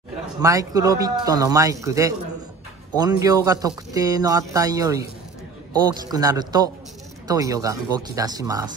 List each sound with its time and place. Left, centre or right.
0.4 s speech: centre
6.0 s speech: centre